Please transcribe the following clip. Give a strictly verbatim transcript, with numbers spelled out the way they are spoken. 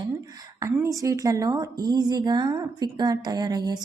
అన్ని స్వీట్లలో ఈజీగా, క్విక్గా తయారయ్యే.